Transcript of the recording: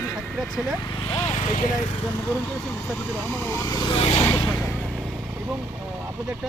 সাতক্ষীরার ছেলে, এই জেলায় জন্মগ্রহণ করেছে মুস্তাফিজুর রহমান ও সরকার। এবং আপনাদের একটা।